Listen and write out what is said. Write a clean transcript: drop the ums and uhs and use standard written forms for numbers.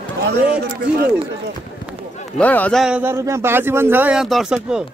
ल हजार हजार रुपियाँ बाजी पनि छ यहाँ दर्शकको।